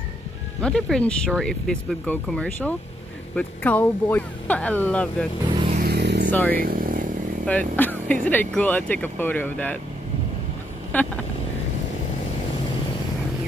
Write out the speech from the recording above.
Not even sure if this would go commercial, but cowboy, I love that. Sorry, but isn't it cool? I take a photo of that.